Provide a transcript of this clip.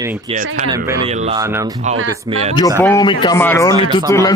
Että hänen veljellään on autismi. Yo pongo mi camarón y tú te la.